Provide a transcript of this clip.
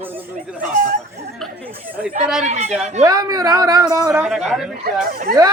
ఇస్తారా బిడ్డ? ఏ మేము రావు రావు రావు రావు. రారు బిడ్డ. ఏ.